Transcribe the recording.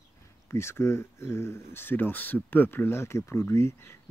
puisque c'est dans ce peuple-là qu'est produit